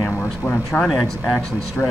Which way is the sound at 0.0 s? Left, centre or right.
Centre.